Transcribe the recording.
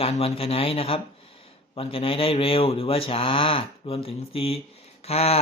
การ vulcanize นะครับ vulcanize ได้เร็วหรือว่าช้า รวมถึง ค่า